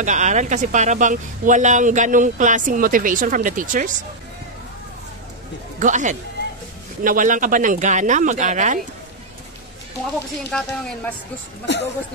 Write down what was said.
Pag-aaral kasi para bang walang ganong klaseng motivation from the teachers? Go ahead. Nawalan ka ba ng gana mag-aral? Kung ako kasi yung tatanungin, mas gugustuhin.